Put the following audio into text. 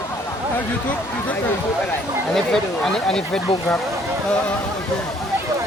เอา YouTube อะไร อันนี้เฟซบุ๊กครับ เออเออโอเค